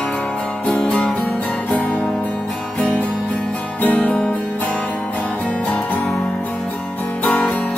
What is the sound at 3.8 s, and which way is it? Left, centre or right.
Music, left.